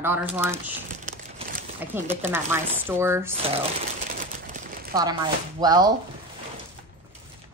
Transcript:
Daughter's lunch. I can't get them at my store, so thought I might as well.